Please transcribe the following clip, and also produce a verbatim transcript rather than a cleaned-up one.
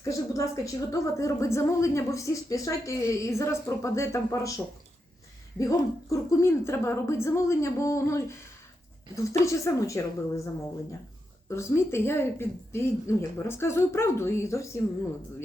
Скажи, будь ласка, чи готова ти робити замовлення, бо всі спішать і, і зараз пропаде там порошок. Бігом куркумін треба робити замовлення, бо ну, в три часа ночі робили замовлення. Розумієте, я під, під, ну, якби розказую правду і зовсім, ну,